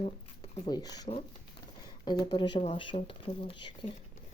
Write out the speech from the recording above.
Вийшло. Я переживала, що відкривачки.